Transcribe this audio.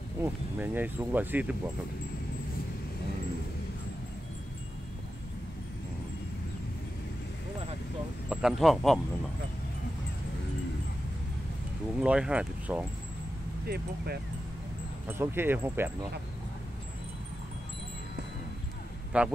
โอ้ แม่ใหญ่สูง 140 บวกครับ ประกันท้องพร้อมแล้วเนาะ ครับ สูง 152 KF68 ผสม KF68 เนาะ ครับ ฝากเบ